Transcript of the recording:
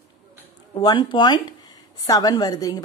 1.7 வருது. இங்க.